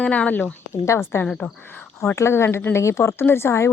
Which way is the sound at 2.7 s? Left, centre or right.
Left.